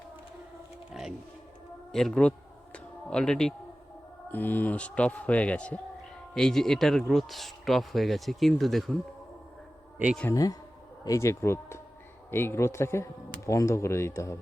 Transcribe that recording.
এর growth already stop হয়ে গেছে। এই যে এটার গ্রোথ স্টপ হয়ে গেছে, কিন্তু দেখুন এইখানে এই যে গ্রোথ, এই গ্রোথটাকে বন্ধ করে দিতে হবে।